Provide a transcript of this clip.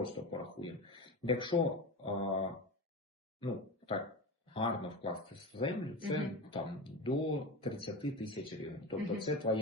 Просто порахуємо. Якщо ну, так гарно вкласти в землю, це Мгм. там до 30 тисяч гривень. Тобто Мгм. це твоя.